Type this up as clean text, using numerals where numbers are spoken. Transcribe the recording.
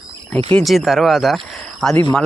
ఎక్కించిన తర్వాత అది మళ్ళీ.